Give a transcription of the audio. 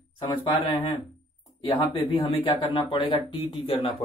समझ पा रहे हैं? यहाँ पे भी हमें क्या करना पड़ेगा, टी टी करना पड़ेगा।